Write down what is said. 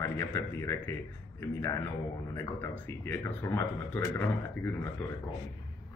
Maria per dire che Milano non è Gotham City. Hai trasformato un attore drammatico in un attore comico.